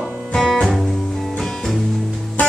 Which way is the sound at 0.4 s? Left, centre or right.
Centre.